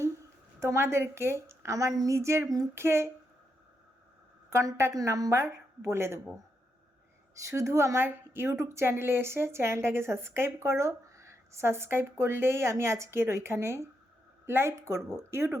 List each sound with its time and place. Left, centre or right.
0.6 s a woman's voice: right
4.4 s a woman's voice: right
4.9 s a woman's voice: right
7.3 s a woman's voice: right